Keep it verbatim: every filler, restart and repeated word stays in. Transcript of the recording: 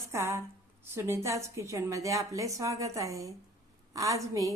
नमस्कार, सुनीताज किचनमध्ये आपले स्वागत आहे. आज मी.